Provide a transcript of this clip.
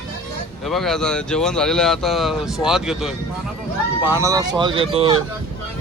हे बघा, आता जेवण झालेलं आहे, आता स्वाद घेतोय, पानाचा स्वाद घेतोय.